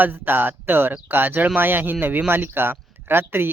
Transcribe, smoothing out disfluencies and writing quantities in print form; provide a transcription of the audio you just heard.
वाजता, तर काजळमाया ही नवी मालिका रात्री.